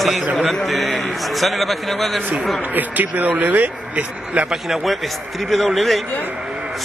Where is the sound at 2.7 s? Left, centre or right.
Right.